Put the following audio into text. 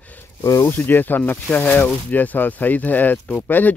उस जैसा नक्शा है, उस जैसा साइज़ है। तो पहले।